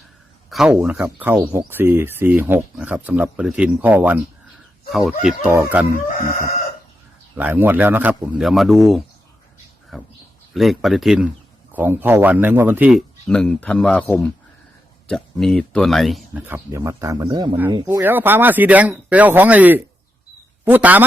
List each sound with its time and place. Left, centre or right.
0.5 s a man's voice: centre
5.2 s speech: centre
6.1 s chicken: left
7.3 s a man's voice: centre